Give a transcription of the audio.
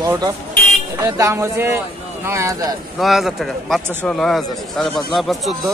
বড়টা এটার দাম হচ্ছে 9,000। 9,000 টাকা, বাচ্চা সহ 9,000, 5.5, 9 5 14।